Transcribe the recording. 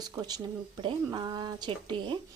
కోసుకొచ్చినాం ఇప్పుడే మా చెట్టు.